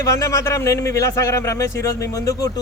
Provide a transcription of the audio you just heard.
వందే మాతరం. నేను మీ విలాసాగరం రమేష్. ఈరోజు మీ ముందుకు.